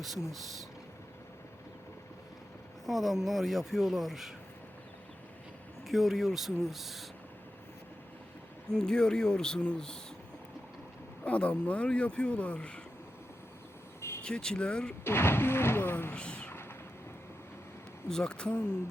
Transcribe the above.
Görüyorsunuz. Adamlar yapıyorlar. Görüyorsunuz. Görüyorsunuz. Adamlar yapıyorlar. Keçiler otluyorlar. Uzaktan.